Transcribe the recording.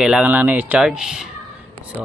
Kailangan lang na i-charge. So